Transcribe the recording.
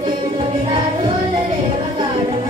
ઢોલીડા ઢોલ રે વગાડ.